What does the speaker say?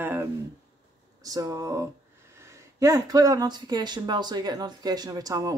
So yeah, click that notification bell so you get a notification every time I